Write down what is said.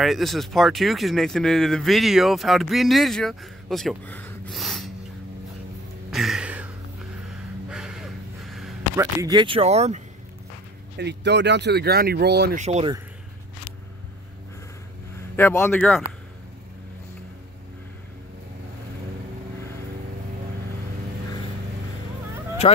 All right, this is part two because Nathan did a video of how to be a ninja. Let's go. Right, you get your arm and you throw it down to the ground, you roll on your shoulder. Yeah, I'm on the ground. Try